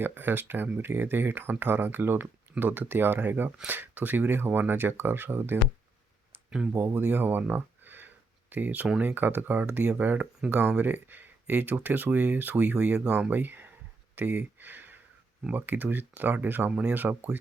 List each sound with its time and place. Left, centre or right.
0.0 s speech: right
6.7 s speech: right
7.5 s a sound: right
9.0 s speech: right
13.3 s speech: right